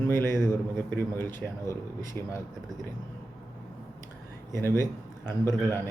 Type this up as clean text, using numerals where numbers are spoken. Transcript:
உண்மையிலே இது ஒரு மிகப்பெரிய மகிழ்ச்சியான ஒரு விஷயமாக கருதுகிறேன். எனவே அன்பர்கள்.